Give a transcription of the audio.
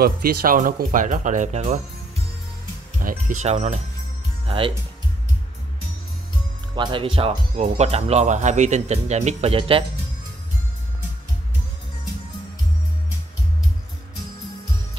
Rồi phía sau nó cũng phải rất là đẹp nha các bác. Đấy, phía sau nó này. Đấy. Qua thay phía sau gồm có trạm loa và hai vi tinh chỉnh, dây mic và dây treble.